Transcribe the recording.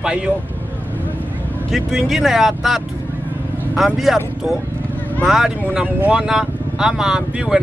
Hiyo kitu ingine ya tatu, ambia Ruto mahali munamuona ama ambiwe.